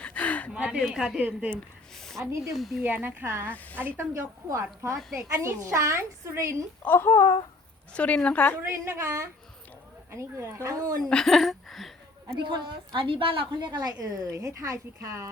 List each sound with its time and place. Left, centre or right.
0.0 s a sound: centre
0.5 s speech: centre
1.2 s speech: centre
2.5 s speech: centre
2.8 s speech: right
3.5 s a woman's voice: centre
4.1 s a woman's voice: right
5.1 s a woman's voice: right
6.8 s speech: left
7.9 s a woman's voice: centre
8.6 s a woman's voice: right
11.1 s speech: centre
12.4 s a woman's voice: right